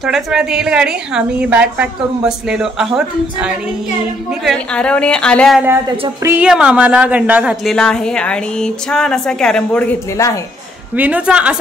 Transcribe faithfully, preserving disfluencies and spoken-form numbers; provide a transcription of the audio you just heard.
थोड्याच वेळात येईल गाडी. आम्ही बॅग पॅक करून बसलेलो आहोत आणि निघूया. आरवने आल्या आल्या त्याच्या प्रिय मामाला गंडा घातलेला आहे आणि छान असा कॅरम बोर्ड घेतलेला आहे. विनूचा असा.